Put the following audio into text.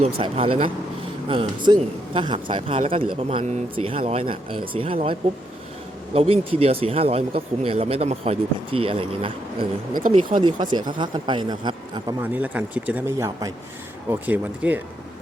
รวมสายพานแล้วนะ ซึ่งถ้าหักสายพานแล้วก็เหลือประมาณ4-500นะเออ4-500ปุ๊บ เราวิ่งทีเดียว4-500มันก็คุ้มไงเราไม่ต้องมาคอยดูแผนที่อะไรอย่างงี้นะเออมันก็มีข้อดีข้อเสียค้าๆกันไปนะครับอ่ะประมาณนี้ละกันคลิปจะได้ไม่ยาวไป โอเค วันที่